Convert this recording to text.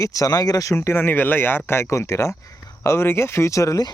ಚೆನ್ನಾಗಿರೋ ಶುಂಠಿನ ನೀವೆಲ್ಲ ಯಾರು ಕಾಯ್ಕೊತೀರಾ ಅವರಿಗೆ ಫ್ಯೂಚರಲ್ಲಿ.